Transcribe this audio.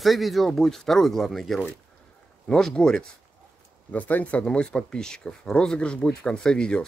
Конце видео будет второй главный герой. Нож Горец. Достанется одному из подписчиков. Розыгрыш будет в конце видео.